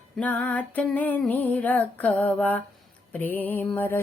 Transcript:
નાથને નિરખવા. પ્રેમ.